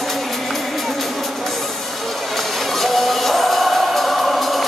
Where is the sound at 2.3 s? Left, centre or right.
Centre.